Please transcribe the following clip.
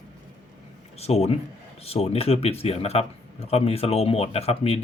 0 0 นี่คือปิดเสียงนะครับ แล้วก็มี slow mode นะครับมี